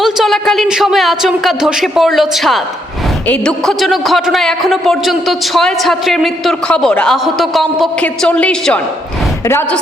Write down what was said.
School চলাকালীন সময় আচমকা ধসে পড়ল ছাদ। এই দুঃখজনক ঘটনায় এখনো পর্যন্ত 6 ছাত্রের মৃত্যুর খবর, আহত কমপক্ষে 40 জন।